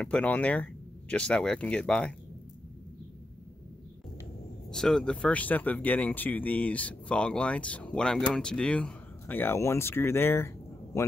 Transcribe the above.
Put on there, just that way I can get by. So the first step of getting to these fog lights, what I'm going to do, I got one screw there, one